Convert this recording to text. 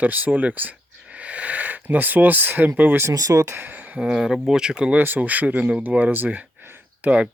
Solex. Насос МП800, робоче колесо уширене в два рази. Так.